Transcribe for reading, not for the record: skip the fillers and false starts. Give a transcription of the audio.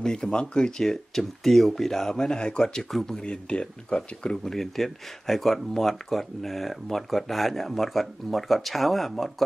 មីកំងគឺជាជំទាវពីដើមណា ហើយគាត់ជាគ្រូបង្រៀនទៀត គាត់ជាគ្រូបង្រៀនទៀត ហើយគាត់មាត់គាត់ដាច់ មាត់គាត់ឆៅ មាត់។